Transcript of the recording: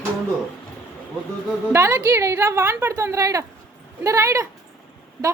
ఉండు, వద్దు వద్దు వద్దు. దాలకి ఈడ వాన్ పడుతుంది, రాయిడ ఇంద రాయిడ. దా.